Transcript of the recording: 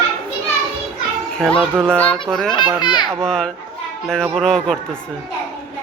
খেলাধুলা করে, আবার আবার লেখাপড়াও করতেছে।